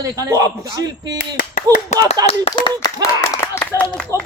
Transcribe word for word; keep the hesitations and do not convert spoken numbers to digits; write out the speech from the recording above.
এখানে। কোপ শিল্পী কুব্বাত আলী পুরুষ। আছেন।